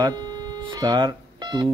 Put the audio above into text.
Star 2.